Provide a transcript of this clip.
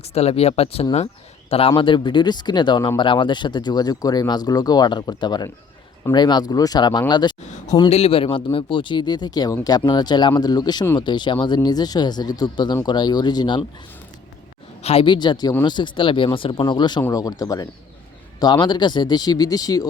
Tilapia পাচ্ছেন না, তারা আমাদের ভিডিওর স্ক্রিনে দেওয়া নাম্বারে আমাদের সাথে যোগাযোগ করে এই মাছগুলোকে অর্ডার করতে পারেন। আমরা এই মাছগুলো সারা বাংলাদেশ হোম ডেলিভারির মাধ্যমে পৌঁছিয়ে দিয়ে থাকি এবং কি আপনারা চাইলে আমাদের লোকেশন মতো এসে আমাদের নিজস্ব হ্যাচারিতে উৎপাদন করা এই অরিজিনাল হাইব্রিড জাতীয় মনোসেক্স তেলাপিয়া মাছের পোনাগুলো সংগ্রহ করতে পারেন। তো আমাদের কাছে দেশি বিদেশি।